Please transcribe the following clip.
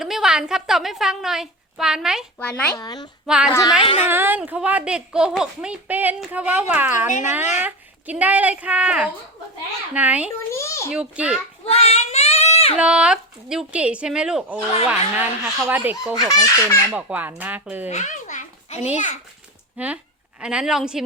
ไม่หวานครับตอบไม่ฟังหน่อย หวานไหม หวานไหม หวานใช่ไหมนั่นเขาว่าเด็กโกหกไม่เป็นเขาว่าหวานนะ กินได้เลยค่ะ ไหน ดูนี่ ยูกิ หวานมาก ลอฟยูกิใช่ไหมลูกโอ้หวานมากนะคะเขาว่าเด็กโกหกไม่เป็นนะบอกหวานมากเลย หวาน อันนี้ ฮะอันนั้นลองชิม